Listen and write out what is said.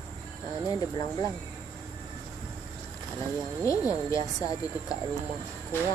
Ha, ni ada belang-belang. Kalau yang ni yang biasa ada dekat rumah korang.